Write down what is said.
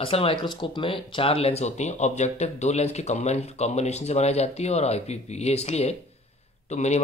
असल माइक्रोस्कोप में चार लेंस होती हैं, ऑब्जेक्टिव दो लेंस की कॉम्बिनेशन से बनाई जाती है और आईपीपी ये इसलिए टू।